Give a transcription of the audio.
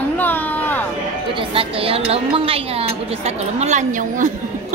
Lo. Kuv tsis xav kom yog lawv muab nqaij, kuv tsis xav kom lawv muab laj nyoos.